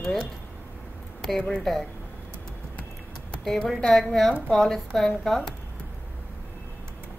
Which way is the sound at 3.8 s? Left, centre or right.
Centre.